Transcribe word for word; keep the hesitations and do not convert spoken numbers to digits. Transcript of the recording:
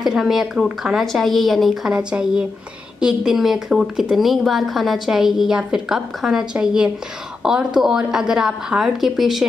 फिर हमें अखरोट खाना चाहिए या नहीं खाना चाहिए, एक दिन में अखरोट कितनी बार खाना चाहिए या फिर कब खाना चाहिए। और तो और अगर आप हार्ट के पेशेंट।